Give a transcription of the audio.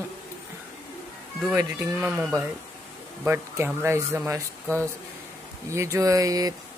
Do editing my mobile, but camera is the must, cause ये जो है ये।